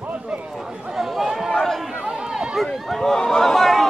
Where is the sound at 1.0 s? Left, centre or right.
Centre.